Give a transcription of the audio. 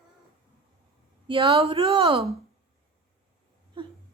Yavrum.